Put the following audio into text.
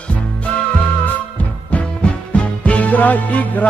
Igraj, igraj.